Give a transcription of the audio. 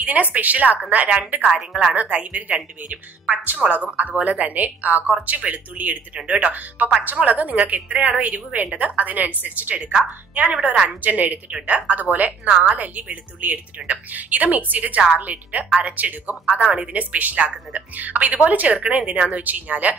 ഇതിനെ സ്പെഷ്യൽ ആക്കുന്ന രണ്ട് കാര്യങ്ങളാണ് ഇവർ രണ്ടുപേരും. പച്ചമുളകും അതുപോലെ തന്നെ കുറച്ച് വെളുത്തുള്ളി എടുത്തിട്ടുണ്ട് കേട്ടോ. അപ്പൊ പച്ചമുളക് നിങ്ങൾക്ക് എത്രയാണോ എരിവ് വേണ്ടത് അതിനനുസരിച്ചിട്ട് എടുക്കാം. ഞാനിവിടെ ഒരു 5 എണ്ണം എടുത്തിട്ടുണ്ട്. അതുപോലെ 4 അല്ലി വെളുത്തുള്ളി എടുത്തിട്ടുണ്ട്. ഇത് മിക്സിയുടെ ജാറിലിട്ടിട്ട് അരച്ചെടുക്കും. അതാണ് ഇതിനെ സ്പെഷ്യൽ ആക്കുന്നത്. അപ്പൊ ഇതുപോലെ ചേർക്കണ എന്തിനാന്ന് വെച്ച് കഴിഞ്ഞാല്